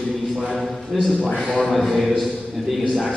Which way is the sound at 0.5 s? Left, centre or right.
Centre.